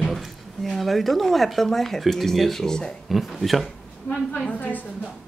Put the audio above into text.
Yeah, but we don't know what happened. Why have this? 15 years old. Which one? 1.5.